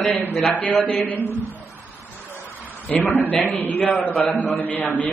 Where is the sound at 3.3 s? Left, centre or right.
Left.